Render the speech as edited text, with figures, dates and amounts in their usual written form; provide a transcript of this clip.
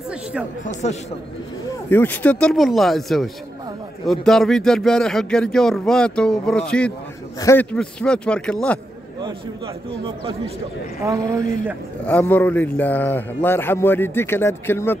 خاص الشتا. ايوا الشتا طلبوا الله عز وجل. والدار بيدا البارح وقرقه والرباط وبرشيد خيط بالسماء تبارك الله. ما بقاش الشتا. أمر لله. أمر لله. الله يرحم والديك على هذه الكلمة.